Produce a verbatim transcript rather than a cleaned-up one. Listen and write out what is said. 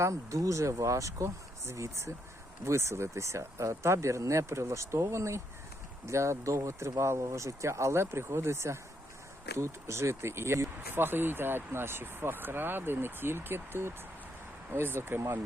Там дуже важко звідси виселитися. Е, Табір не прилаштований для довготривалого життя, але приходиться тут жити. І стоять наші фахради не тільки тут, ось, зокрема.